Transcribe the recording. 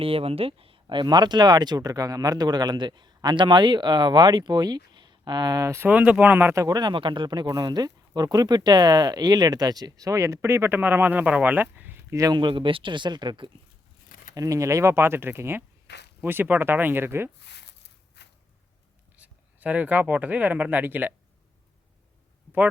வந்து மரத்தில் அடிச்சு விட்ருக்காங்க மருந்து கூட கலந்து. அந்த மாதிரி வாடி போய் சோர்ந்து போன மரத்தை கூட நம்ம கண்ட்ரோல் பண்ணி கொண்டு வந்து ஒரு குறிப்பிட்ட ஈல்டு எடுத்தாச்சு. ஸோ எப்படிப்பட்ட மரமாக இருந்தாலும் பரவாயில்ல, இதில் உங்களுக்கு பெஸ்ட்டு ரிசல்ட் இருக்குது. ஏன்னா நீங்கள் லைவாக பார்த்துட்ருக்கீங்க. ஊசி போட்ட தடம் இங்கே இருக்குது. சருகுக்காக போட்டது, வேறு மருந்து அடிக்கலை.